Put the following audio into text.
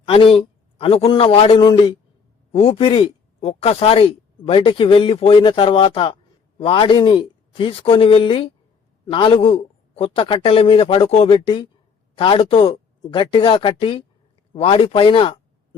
అని అనుకున్న వాడి నుండి ఊపిరి ఒక్కసారి బయటికి వెళ్ళిపోయిన తర్వాత వాడిని తీసుకొని వెళ్ళి 4 కొత్త కట్టెల మీద పడుకోబెట్టి తాడుతో గట్టిగా కట్టి వాడిపైన.